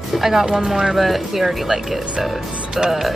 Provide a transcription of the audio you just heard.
I got one more, but we already like it, so it's the